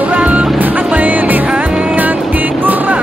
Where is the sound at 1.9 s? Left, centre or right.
Right.